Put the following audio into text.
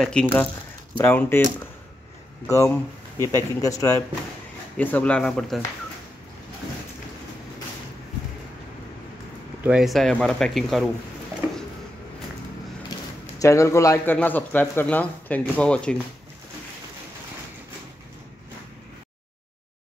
Packing का brown tape, गम, ये packing का स्ट्रैप, ये सब लाना पड़ता है। तो ऐसा है हमारा पैकिंग का रूम। चैनल को लाइक करना, सब्सक्राइब करना। Thank you for watching.